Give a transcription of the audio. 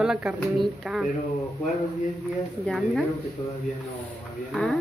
La carnita. Pero fue a los 10 días y me Ya, mira. dijeron que todavía no había nada.